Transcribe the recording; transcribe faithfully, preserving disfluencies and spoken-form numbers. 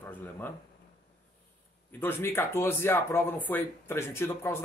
Horas de Le Mans. Em dois mil e quatorze a prova não foi transmitida por causa